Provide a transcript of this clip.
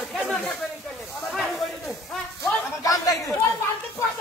আমার গান।